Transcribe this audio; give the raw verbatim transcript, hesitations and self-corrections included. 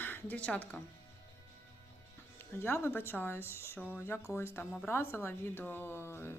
Дівчатка, я вибачаюсь, що я когось там образила, відео.